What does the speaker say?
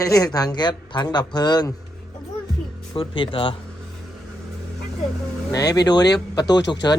เรียกถังแก๊สถังดับเพลิง พูดผิด พูดผิดเหรอ ถ้าเกิดตรงนี้ ไหนไปดูดิประตูฉุกเฉิน